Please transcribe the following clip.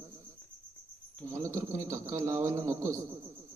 तुम्हाला तर कोणी धक्का लावायला नकोच.